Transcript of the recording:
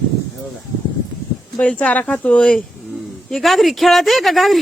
बैल चारा खातोय. हे गागरी खेळात आहे का गागरी?